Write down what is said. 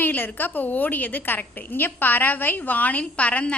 இருக்கு, அப்போ ஓடியது கரெக்ட். இங்கே பறவை வானில் பறந்த.